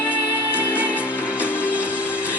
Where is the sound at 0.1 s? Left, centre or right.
Right.